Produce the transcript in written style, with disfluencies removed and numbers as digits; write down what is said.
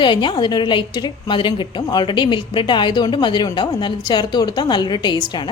കഴിഞ്ഞാൽ അതിനൊരു ലൈറ്റ് മധുരം കിട്ടും. Already milk bread ആയതുകൊണ്ട് മധുരം ഉണ്ടാവും. എന്നാലും ഇത് ചേർത്ത് കൊടുത്താൽ നല്ലൊരു ടേസ്റ്റാണ്.